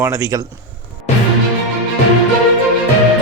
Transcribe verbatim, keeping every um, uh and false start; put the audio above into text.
மாணவிகள்.